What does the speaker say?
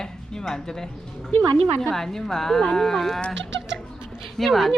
ยิ้มหวานจะได้ ยิ้มหวาน ยิ้มหวาน ยิ้มหวาน ยิ้มหวาน ยิ้มหวาน ยิ้มหวาน ยิ้มหวาน